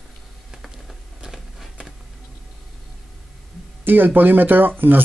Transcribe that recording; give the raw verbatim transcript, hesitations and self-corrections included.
Y el polímetro nos